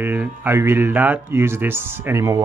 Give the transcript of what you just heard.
I will not use this anymore.